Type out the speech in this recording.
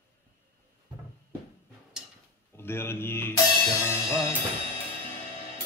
Au dernier carnavals.